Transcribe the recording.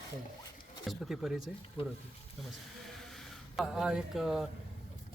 વનસ્પતિ પરિચય પૂરો થયો. નમસ્કાર. આ એક.